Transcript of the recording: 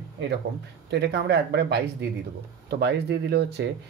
এরকম। তো এটাকে আমরা একবারে 22 দিয়ে দিয়ে দেবো। তো 22 দিয়ে দিলে হচ্ছে।